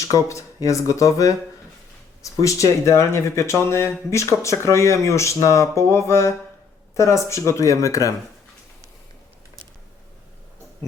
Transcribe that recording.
Biszkopt jest gotowy. Spójrzcie, idealnie wypieczony. Biszkopt przekroiłem już na połowę. Teraz przygotujemy krem.